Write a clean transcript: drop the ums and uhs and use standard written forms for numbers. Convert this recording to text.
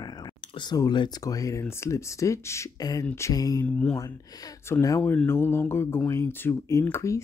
So let's go ahead and slip stitch and chain 1. So now we're no longer going to increase.